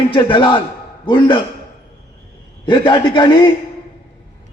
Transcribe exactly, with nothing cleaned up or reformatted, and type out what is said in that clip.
चे दलाल, गुंड हे त्या ठिकाणी.